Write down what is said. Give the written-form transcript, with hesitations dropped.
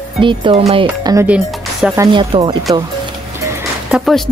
Dito may ano din sa kanya to, ito. Tapos